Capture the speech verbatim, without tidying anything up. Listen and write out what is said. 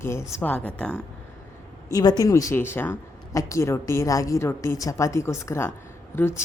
ಸ್ವಾಗತ. ಇವತ್ತಿನ ವಿಶೇಷ ಅಕ್ಕಿ ರೊಟ್ಟಿ, ರಾಗಿ ರೊಟ್ಟಿ, ಚಪಾತಿಗೋಸ್ಕರ ರುಚಿ.